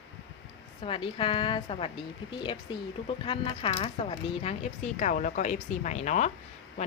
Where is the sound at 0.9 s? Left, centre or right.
Left.